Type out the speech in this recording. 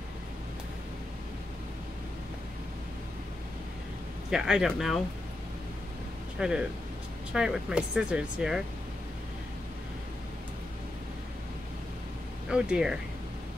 Yeah, I don't know. Try it with my scissors here. Oh dear.